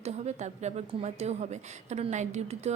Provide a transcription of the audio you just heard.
হবে, তারপরে আবার ঘুমাতেও হবে, কারণ নাইট ডিউটিতেও।